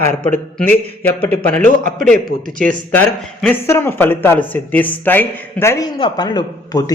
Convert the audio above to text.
ఏర్పడుతుంది. ఎప్పటి పనులు అప్పుడే పూర్తి చేస్తారు. మిశ్రమ ఫలితాలు సిద్ధిస్తాయి. ధైర్యంగా పనులు పూర్తి